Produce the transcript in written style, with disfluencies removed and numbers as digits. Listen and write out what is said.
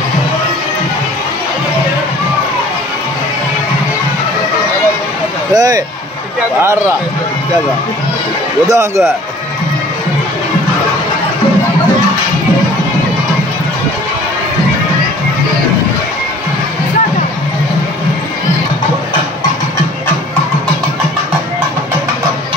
ஏய் பாடுறா உதவாங்க.